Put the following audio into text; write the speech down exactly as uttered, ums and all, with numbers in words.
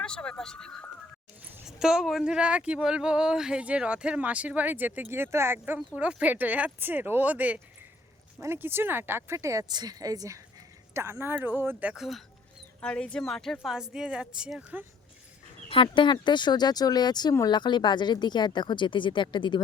সবাই পাশে থাকো। তো বন্ধুরা কি বলবো, এই যে রথের মাসির বাড়ি যেতে গিয়ে তো একদম পুরো ফেটে যাচ্ছে রোদে, মানে কিছু না টাক ফেটে যাচ্ছে। এই যে টানা রোদ দেখো, আর এই যে মাঠের পাশ দিয়ে যাচ্ছি এখন। হাঁটতে হাঁটতে সোজা চলে যাচ্ছি মোল্লাখালী বাজারের দিকে। আর দেখো যেতে যেতে একটা দিদিভাই।